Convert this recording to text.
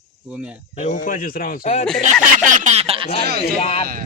उम्या. अरे उपाशी श्रावण. यार.